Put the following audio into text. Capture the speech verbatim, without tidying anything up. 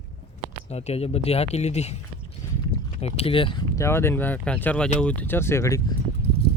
અત્યારે જે બધી હાકી લીધી, ખીલે જવા દે ને, કાં ચરવા જવું તો ચરશે ઘડીક.